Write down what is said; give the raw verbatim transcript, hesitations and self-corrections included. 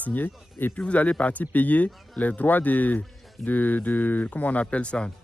Signer. Et puis vous allez partir payer les droits de, de, de comment on appelle ça?